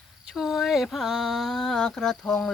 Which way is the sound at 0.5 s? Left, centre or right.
Centre.